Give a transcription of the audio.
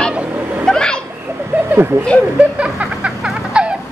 Gamay!